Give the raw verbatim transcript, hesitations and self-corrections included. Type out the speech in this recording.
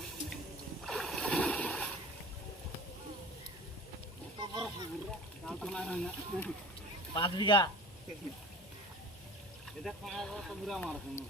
পাঁচ বিঘা। এটা পাঁচ।